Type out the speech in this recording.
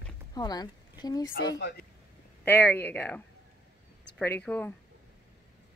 Hold on. Can you see? There you go. It's pretty cool.